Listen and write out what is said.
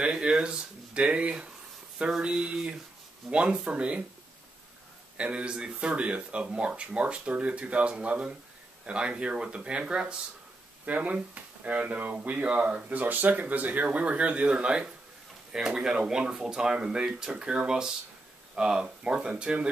Today is day 31 for me, and it is the 30th of March, March 30th, 2011, and I'm here with the Pankratz family, and this is our second visit here. We were here the other night, and we had a wonderful time, and they took care of us. Martha and Tim, they